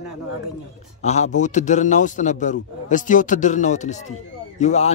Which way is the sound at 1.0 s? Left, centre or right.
Left.